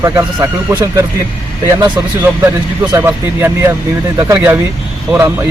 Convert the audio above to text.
प्रकारचं साखळी उपोषण करतील, तर यांना सदस्य जबाबदार SDPO साहेब असतील, यांनी या निवेदन दखल घ्यावी और.